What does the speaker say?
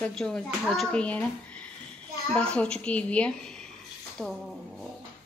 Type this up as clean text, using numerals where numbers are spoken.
जो हो चुकी है ना, बस हो चुकी हुई है। तो।